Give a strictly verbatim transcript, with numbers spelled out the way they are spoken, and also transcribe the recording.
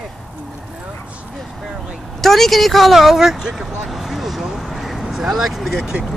No, she just barely. Tony, can you call her over? Kick him like a field goal. See, I like him to get kicked.